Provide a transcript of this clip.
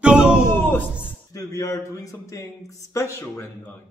Dosts! Today we are doing something special and